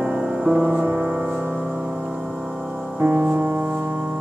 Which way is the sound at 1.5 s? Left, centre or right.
Centre.